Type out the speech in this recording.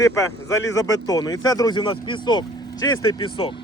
Сипе залізобетону. І це, друзі, у нас пісок, чистий пісок.